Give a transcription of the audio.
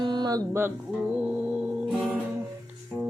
Magbag-o.